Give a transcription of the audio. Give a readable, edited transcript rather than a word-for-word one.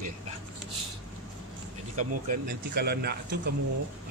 Okey, dah. Jadi kamu kan nanti kalau nak tu kamu.